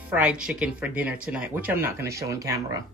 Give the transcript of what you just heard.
Fried chicken for dinner tonight, which I'm not going to show on camera.